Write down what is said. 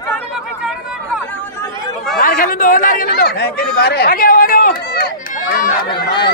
लार खेलन दो, लार खेलन दो। आगे आओ, आगे आओ।